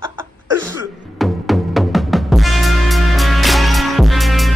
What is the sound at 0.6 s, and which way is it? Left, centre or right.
Music, centre.